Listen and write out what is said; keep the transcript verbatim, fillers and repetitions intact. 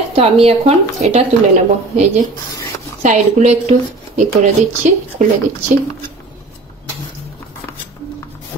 তো আমি এখন এটা তুলে নেব। এই যে সাইডগুলো একটু ই করে দিচ্ছি, খুলে দিচ্ছি।